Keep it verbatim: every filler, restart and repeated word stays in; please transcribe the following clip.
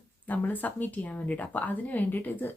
നമ്മൾ സബ്മിറ്റ് ചെയ്യാൻ വേണ്ടിയിട്ട്. അപ്പോൾ അതിന് വേണ്ടിയിട്ട് ഇത്.